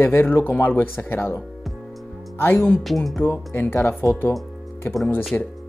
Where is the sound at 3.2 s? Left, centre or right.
Left.